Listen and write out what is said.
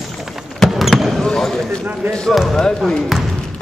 It's not so ugly.